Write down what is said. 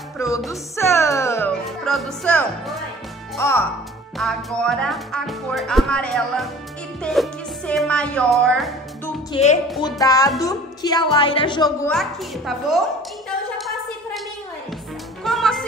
Produção! Produção! Oi. Ó, agora a cor amarela e tem que ser maior do que o dado que a Laira jogou aqui, tá bom? Então já passei pra mim, Larissa. Como assim?